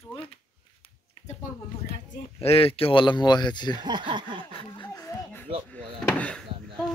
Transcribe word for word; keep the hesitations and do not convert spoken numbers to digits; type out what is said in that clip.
Ê, cái hồ lăng hoa hết chứ.